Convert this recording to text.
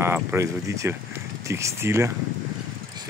Производитель текстиля.